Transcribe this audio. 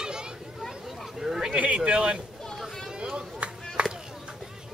Bring the heat, Dylan.